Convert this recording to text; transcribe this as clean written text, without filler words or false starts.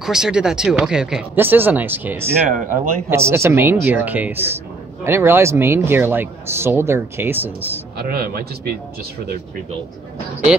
Corsair did that too. Okay. This is a nice case. Yeah, I like how it's a Maingear case. I didn't realize Maingear like sold their cases. I don't know. It might just be just for their pre-built. It